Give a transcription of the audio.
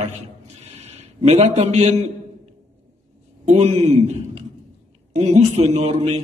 Me da también un gusto enorme.